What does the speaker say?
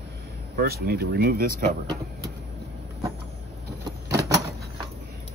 First, we need to remove this cover.